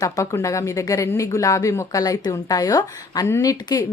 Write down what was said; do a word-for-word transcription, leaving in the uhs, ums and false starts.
తప్పకుండా. మీ దగ్గర ఎన్ని గులాబీ మొక్కలు అయితే ఉంటాయో అన్నిటికీ.